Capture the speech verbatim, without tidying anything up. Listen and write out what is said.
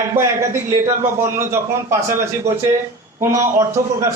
এক বা একাধিক লেটার বা বর্ণ যখন পাশাপাশি বসে কোনো অর্থ প্রকাশ।